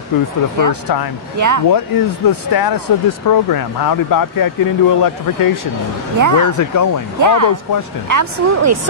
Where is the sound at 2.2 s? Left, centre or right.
Left.